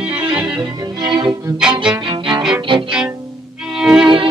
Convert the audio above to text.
(no speech)